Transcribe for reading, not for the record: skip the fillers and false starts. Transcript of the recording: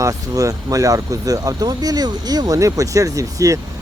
Нас в малярку з автомобілів, і вони по черзі всі.